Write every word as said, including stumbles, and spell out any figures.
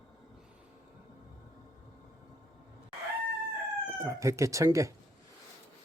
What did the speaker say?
백 개, 천 개.